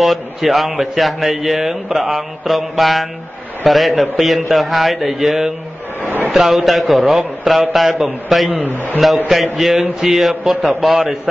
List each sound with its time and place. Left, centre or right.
0.0 s speech: centre
6.0 s a sound: right
6.3 s speech: centre